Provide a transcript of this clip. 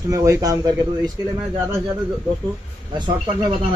में वही काम करके, तो इसके लिए मैं ज़्यादा से ज़्यादा दोस्तों मैं शॉर्टकट में बताना।